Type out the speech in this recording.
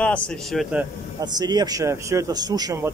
Все это отсыревшее, все это сушим.